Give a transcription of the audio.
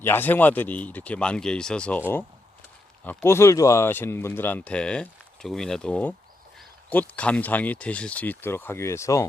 야생화들이 이렇게 만개해 있어서 꽃을 좋아하시는 분들한테 조금이라도 꽃 감상이 되실 수 있도록 하기 위해서.